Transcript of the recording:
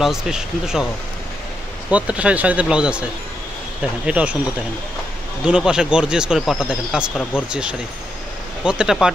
Blouse piece কিন্তু সহ, প্রত্যেকটা শাড়িতে ব্লাউজ আছে। দেখেন এটাও সুন্দর, দেখেন দুনো পাশে গর্জিয়াস করে পাটা দেখেন কাজ করা গর্জিয়াস শাড়ি, প্রত্যেকটা পার্ট।